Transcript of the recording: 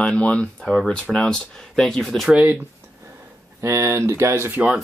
91, however it's pronounced. Thank you for the trade. And guys, if you aren't